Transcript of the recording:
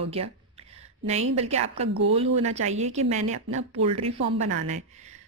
हो गया। नहीं, बल्कि आपका गोल होना चाहिए कि मैंने अपना पोल्ट्री फार्म बनाना है।